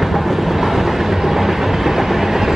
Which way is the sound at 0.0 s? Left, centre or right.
Centre.